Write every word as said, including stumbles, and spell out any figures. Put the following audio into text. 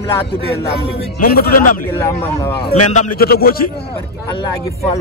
Laa tuddee làmb ji. Moom nga tuddee ndam li. Làmbam la, waaw. Mais ndam li jotagoo ci. Barki Allah gi Fall.